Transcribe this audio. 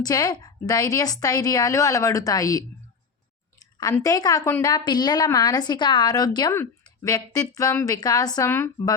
ధైర్యస్థైర్యాలు అలవడుతాయి. అంతేకాకుండా పిల్లల మానసిక ఆరోగ్యం, వ్యక్తిత్వం వికాసం.